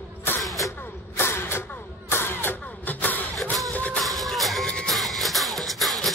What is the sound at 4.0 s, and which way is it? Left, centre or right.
Music, centre.